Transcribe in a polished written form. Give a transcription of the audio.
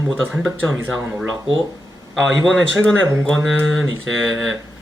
보다 300점 이상은 올랐고, 이번에 최근에 본 거는 이제